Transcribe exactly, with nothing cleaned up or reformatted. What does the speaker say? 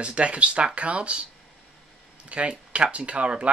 There's a deck of stat cards. Okay, Captain Cara Black.